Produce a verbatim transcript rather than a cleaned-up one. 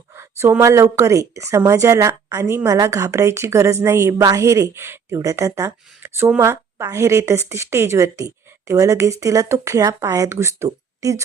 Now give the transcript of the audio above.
सोमा लवकर ये, समाजाला आणि मला घाबरायची गरज नाही, बाहेर ये. तेवढ्यात आता सोमा बाहेर येत असते स्टेजवरती, तेव्हा लगेच तिला तो खिळा पायात घुसतो. ती.